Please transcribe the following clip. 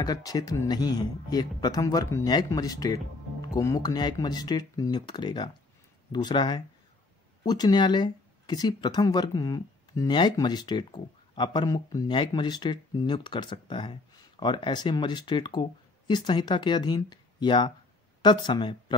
क्षेत्र नहीं है, एक प्रथम वर्ग न्यायिक मजिस्ट्रेट को मुख्य न्यायिक मजिस्ट्रेट नियुक्त करेगा। दूसरा है, उच्च न्यायालय किसी प्रथम वर्ग न्यायिक मजिस्ट्रेट को अपर मुख्य न्यायिक मजिस्ट्रेट नियुक्त कर सकता है और ऐसे मजिस्ट्रेट को इस संहिता के अधीन या तत्समय।